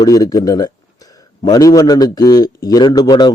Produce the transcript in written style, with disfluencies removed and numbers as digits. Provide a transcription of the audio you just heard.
இருக்கின்றன. மணிவண்ணனுக்கு 2 படம்.